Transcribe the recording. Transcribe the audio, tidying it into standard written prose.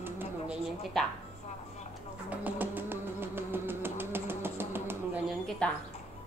Ganyan kita. Ganyan kita.